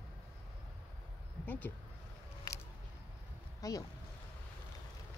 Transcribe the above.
にゃんちゅう。はいよ。